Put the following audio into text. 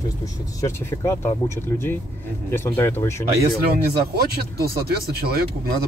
Соответствующий сертификат, обучит людей, если он до этого еще не сделал. А если он не захочет, то, соответственно, человеку надо